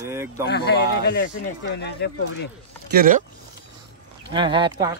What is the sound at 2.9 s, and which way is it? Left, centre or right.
Speech, right.